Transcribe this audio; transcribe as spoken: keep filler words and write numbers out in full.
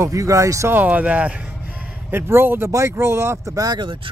If you guys saw that, it rolled, the bike rolled off the back of the truck.